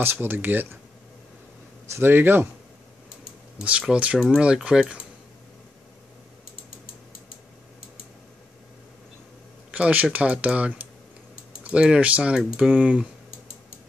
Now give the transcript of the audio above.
Possible to get. So there you go. We'll scroll through them really quick. Color Shift Hot Dog, Glitter Sonic Boom.